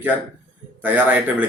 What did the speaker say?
തയ്യാറായിട്ട്.